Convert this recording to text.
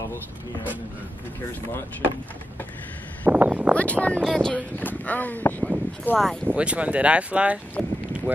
Levels to PN and who cares much. And Which one did you fly? Which one did I fly?